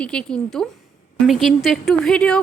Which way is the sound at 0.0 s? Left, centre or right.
Centre.